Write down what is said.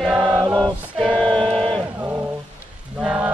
Královského.